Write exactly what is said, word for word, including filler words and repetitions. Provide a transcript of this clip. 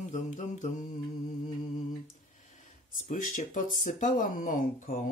Dum, dum, dum. Spójrzcie, podsypałam mąką.